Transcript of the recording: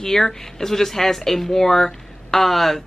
Here. This one just has a more